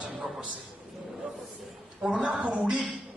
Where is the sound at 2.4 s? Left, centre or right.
Right.